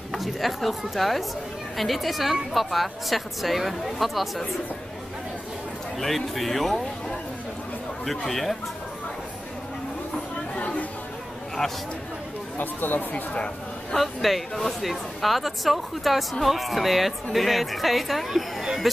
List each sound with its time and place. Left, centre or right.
0.1 s a woman's voice: centre
5.9 s a woman's voice: centre
8.3 s a woman's voice: centre
12.5 s speech: left
13.1 s speech: left
13.9 s a woman's voice: centre